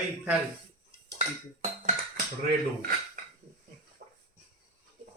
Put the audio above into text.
Fail. Redo.